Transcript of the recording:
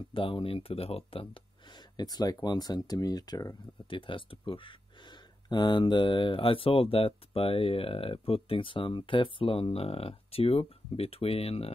Down into the hotend. It's like 1 centimeter that it has to push. And I solved that by putting some Teflon tube between.